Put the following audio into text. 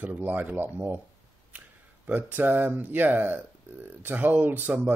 Could have lied a lot more. But yeah, to hold somebody.